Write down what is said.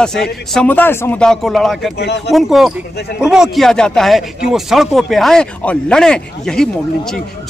से समुदाय समुदाय को लड़ा करके उनको प्रवोक किया जाता है कि वो सड़कों पे आए और लड़ें। यही मॉब लिंचिंग।